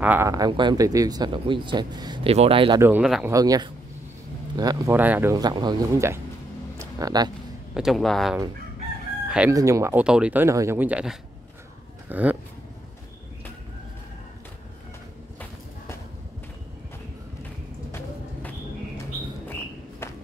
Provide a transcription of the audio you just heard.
Em qua em review cho quý anh chị xem. Thì vô đây là đường nó rộng hơn nha. Đó, vô đây là đường rộng hơn nha quý anh chị. Đây, nói chung là hẻm thôi nhưng mà ô tô đi tới nơi nha quý anh chị đây. Đó.